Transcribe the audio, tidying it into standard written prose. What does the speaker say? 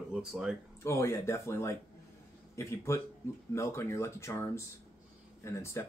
It looks like. Oh yeah, definitely. Like if you put milk on your Lucky Charms and then step